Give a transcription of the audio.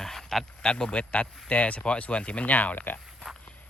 ตัดบ่เบิดตัดแต่เฉพาะส่วนที่มันยาวแล้วก็